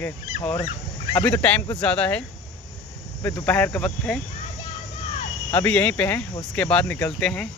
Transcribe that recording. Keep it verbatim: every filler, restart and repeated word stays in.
और अभी तो टाइम कुछ ज़्यादा है, अभी दोपहर का वक्त है, अभी यहीं पे हैं, उसके बाद निकलते हैं।